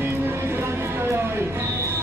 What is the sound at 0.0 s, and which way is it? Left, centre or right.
Music, right.